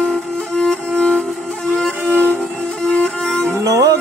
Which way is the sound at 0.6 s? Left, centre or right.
Centre.